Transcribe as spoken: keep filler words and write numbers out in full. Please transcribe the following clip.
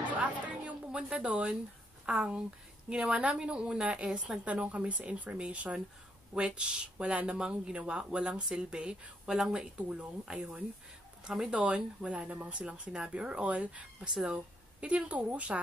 So, after yung pumunta doon, ang ginawa namin nung una is nagtanong kami sa information, which wala namang ginawa, walang silbi, walang naitulong, ayun. Punta kami doon, wala namang silang sinabi or all, basta daw, may tinuturo siya.